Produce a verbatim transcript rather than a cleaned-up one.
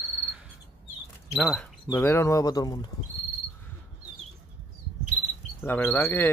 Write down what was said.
Nada, bebero nuevo para todo el mundo. La verdad que...